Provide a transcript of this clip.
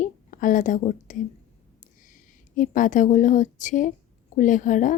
আলাদা করতে। এই পাতাগুলো হচ্ছে কুলেখাড়া।